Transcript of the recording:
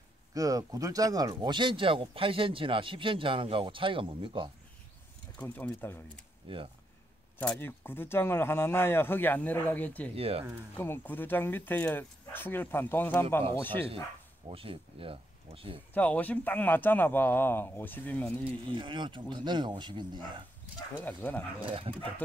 그 구들장을 5cm하고 8cm나 10cm 하는 거하고 차이가 뭡니까? 그건 좀 이따 그래요. 예. 자, 이 구두장을 하나 놔야 흙이 안 내려가겠지. 예. 그러면 구두장 밑에 축일판, 돈산반 50. 40, 50, 예, 50. 자, 50 딱 맞잖아 봐. 50이면 좀 더 내려 50인데. 그건 안 돼.